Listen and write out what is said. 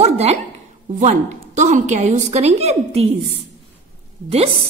Than one, तो हम क्या यूज करेंगे? These. This.